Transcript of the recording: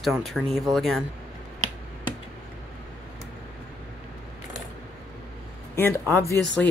Don't turn evil again. And obviously